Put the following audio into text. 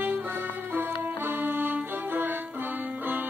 (no speech)